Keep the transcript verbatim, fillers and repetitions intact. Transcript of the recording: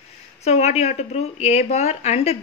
So what you have to prove? A bar and.